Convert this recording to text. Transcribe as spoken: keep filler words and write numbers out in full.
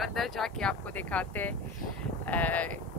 अंदर जाके आपको दिखाते हैं।